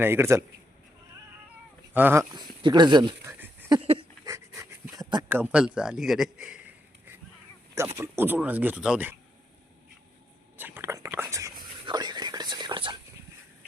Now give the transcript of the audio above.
नाही, इकडे चल. हां हां, तिकडे चल. आता कमालचं अलीकडे ते आपण उचलूनच घेतो, जाऊ दे. चल पटकन पटकन चल, इकडे इकडे इकडे चल, इकडे चल.